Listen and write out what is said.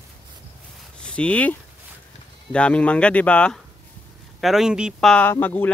See? Daming mangga, 'di ba? Pero hindi pa magulang.